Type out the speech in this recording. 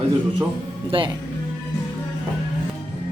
아이디어 좋죠? 네.